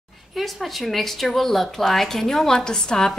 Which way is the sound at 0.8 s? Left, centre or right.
Centre.